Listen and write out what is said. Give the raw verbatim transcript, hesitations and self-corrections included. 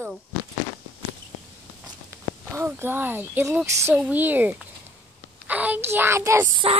Oh god, it looks so weird. I got the sun.